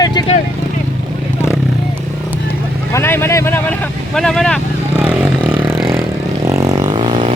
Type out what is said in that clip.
Checker. Manay, manay, mana, mana, mana, mana.